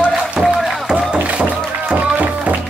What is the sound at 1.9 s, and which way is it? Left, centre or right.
Music, right.